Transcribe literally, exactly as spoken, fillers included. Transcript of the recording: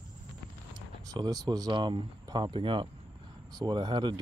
So this was um, popping up. So what I had to do.